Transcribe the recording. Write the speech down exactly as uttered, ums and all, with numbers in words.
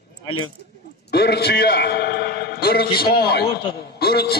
Alo. Bir tuya, bir soy, bir.